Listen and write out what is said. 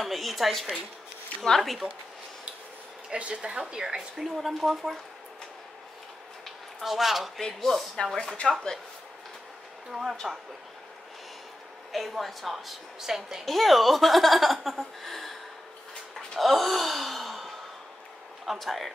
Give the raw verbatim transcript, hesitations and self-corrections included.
And eats ice cream. A lot of people. It's just a healthier ice cream. You know what I'm going for? Oh wow, big whoop. Now where's the chocolate? We don't have chocolate. A one sauce. Same thing. Ew. Oh, I'm tired.